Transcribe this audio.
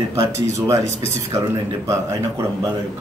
Parties oba ali specific alone in the bar, alina kukola mu bbaala yokka.